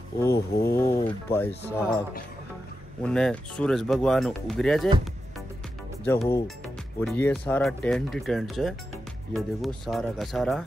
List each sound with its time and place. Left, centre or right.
0.5 s speech: left
0.7 s a sound: centre
1.5 s speech: centre
3.0 s speech: centre
6.0 s speech: centre